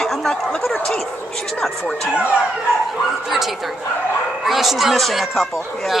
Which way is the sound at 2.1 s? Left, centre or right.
Right.